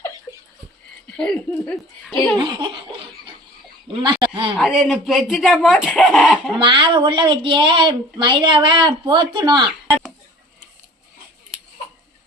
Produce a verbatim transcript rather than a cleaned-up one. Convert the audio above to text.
அது என்ன பெத்துட்டா போத்த. மாவை உள்ள வச்சு மைதாவை போத்தணும்.